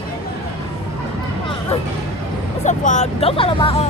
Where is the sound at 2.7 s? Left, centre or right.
Centre.